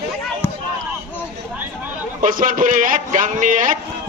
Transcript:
ওসমানপুরের 1, Gangni 1।